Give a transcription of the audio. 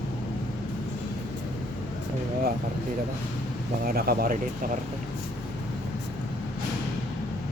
Ay, mga karne naman. Mga nakamarinate na karne.